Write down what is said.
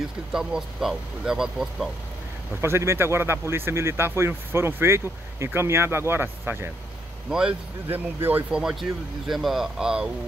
Isso que ele está no hospital, foi levado para o hospital. Os procedimentos agora da Polícia Militar foram feitos, encaminhados agora, sargento. Nós fizemos um BO informativo, dizemos o